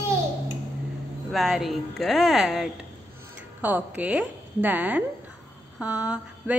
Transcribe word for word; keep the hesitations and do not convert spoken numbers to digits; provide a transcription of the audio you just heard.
Very good. Okay, then uh, when.